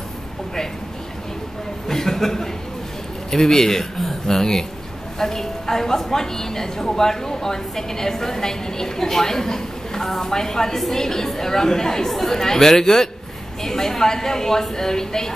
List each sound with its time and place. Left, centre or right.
1.9 s a man's voice: centre